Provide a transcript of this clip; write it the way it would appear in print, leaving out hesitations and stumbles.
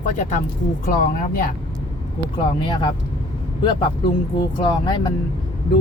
ก็จะทำคูคลองนะครับเนี่ย คูคลองเนี้ยครับ เพื่อปรับปรุงคูคลองให้มันดู